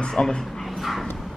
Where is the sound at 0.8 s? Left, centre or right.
Centre.